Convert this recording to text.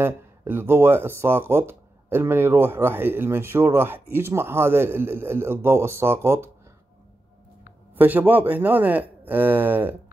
الضوء الساقط المن يروح راح المنشور راح يجمع هذا الضوء الساقط. فشباب هنا.